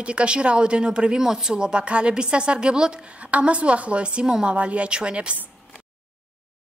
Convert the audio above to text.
პოლიტიკაში რაოდენობრივი მოცულობა ქალების სასარგებლოდ, ამას უახლოესი მომავალი აჩვენებს.